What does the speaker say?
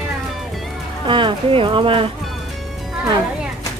พี่เหมียวเอามา แล้วเนี่ย